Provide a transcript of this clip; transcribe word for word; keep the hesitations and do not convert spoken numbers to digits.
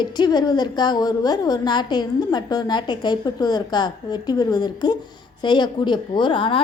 வெற்றி பெறுவதற்காக ஒருவர் ஒரு நாட்டிலிருந்து மற்றொரு நாட்டை கைப்பற்றுவதற்காக வெற்றி பெறுவதற்கு செய்யக்கூடிய போர். ஆனால்.